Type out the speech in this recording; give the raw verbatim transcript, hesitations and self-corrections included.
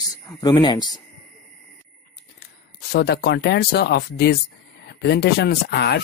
Ruminants. So the contents of these presentations are.